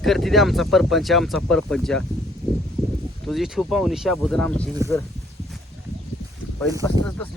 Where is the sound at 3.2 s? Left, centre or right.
Centre.